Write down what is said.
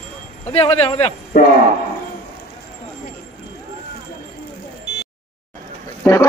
La biang, la biang, la biang. To.